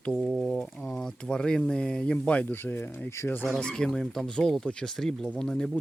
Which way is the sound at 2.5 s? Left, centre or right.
Left.